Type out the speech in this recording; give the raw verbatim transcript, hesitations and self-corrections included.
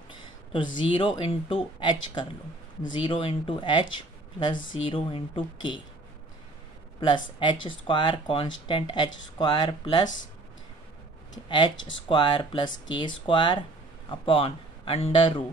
तो zero into H कर लो, zero into h plus zero into k plus h square constant h square plus h square plus k square upon under root.